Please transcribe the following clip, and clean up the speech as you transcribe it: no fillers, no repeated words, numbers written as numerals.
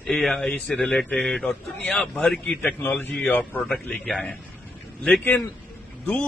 AI से related और दुनिया भर की टेक्नोलॉजी और प्रोडक्ट लेके आए हैं, लेकिन।